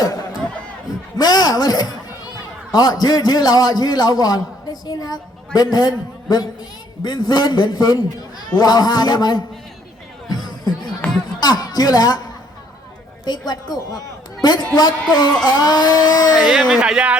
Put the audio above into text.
แม่มาดิ อ๋อชื่อเราอ่ะชื่อเราก่อน เบนซินครับ เบนเทนเบน บินซิน เบนซิน 95ได้ไหม อ่ะชื่ออะไรฮะ ปิ๊กวัดกุครับ ปิ๊กวัดโกเอ้ย ไอ้เหี้ยมีฉายา